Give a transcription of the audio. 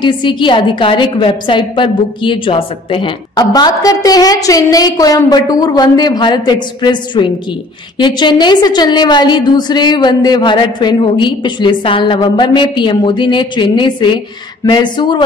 की आधिकारिक वेबसाइट पर बुक किए जा सकते हैं। अब बात करते हैं चेन्नई कोयम्बटूर वंदे भारत एक्सप्रेस ट्रेन की। ये चेन्नई से चलने वाली दूसरी वंदे भारत ट्रेन होगी। पिछले साल नवंबर में पीएम मोदी ने चेन्नई से मैसूर